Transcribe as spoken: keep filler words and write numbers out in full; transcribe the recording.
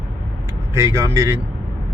Peygamberin.